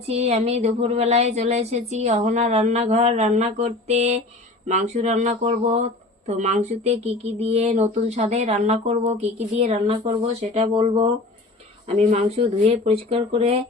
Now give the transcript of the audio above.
আমি দুপুরবেলায় চলে এসেছি অহনা রান্নাঘর রান্না করতে। মাংস রান্না করব। তো মাংসতে কি কি দিয়ে নতুন স্বাদে রান্না করব, কি কি দিয়ে রান্না করব সেটা বলবো। আমি মাংস ধুয়ে পরিষ্কার করে।